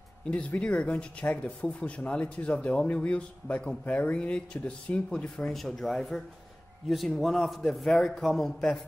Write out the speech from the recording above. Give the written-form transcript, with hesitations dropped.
In this video, we are going to check the full functionalities of the OmniWheels by comparing it to the simple differential driver using one of the very common path